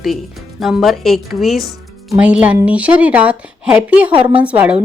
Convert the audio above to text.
Number 21. महिलांनी शरीरात happy hormones वाढवण्यासाठी.